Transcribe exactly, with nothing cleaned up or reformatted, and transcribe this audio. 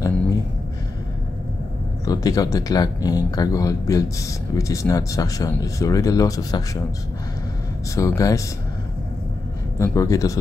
And me to take out the clog in cargo hold builds, which is not suction. It's already loss of suctions. So guys, don't forget to